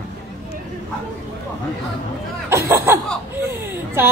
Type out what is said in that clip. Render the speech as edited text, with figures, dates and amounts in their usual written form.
자.